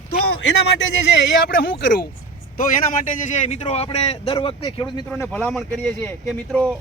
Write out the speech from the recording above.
તો એના માટે જે છે એ આપણે શું કરવું? તો એના માટે જે છે મિત્રો, આપણે દર વખતે ખેડૂત મિત્રોને ભલામણ કરીએ છીએ કે મિત્રો.